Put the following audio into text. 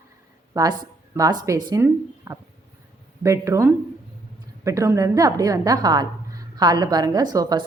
Wash basin, பெட்ரூம்லேருந்து அப்படியே வந்தால் ஹாலில் பாருங்கள் சோஃபா.